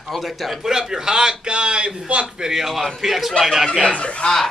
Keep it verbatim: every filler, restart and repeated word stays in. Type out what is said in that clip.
All decked out. And put up your hot guy fuck video on P X Y dot com. You guys are hot.